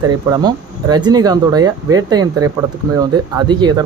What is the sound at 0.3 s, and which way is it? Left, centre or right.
Speech, centre.